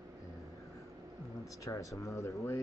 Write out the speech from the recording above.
And let's try some other way.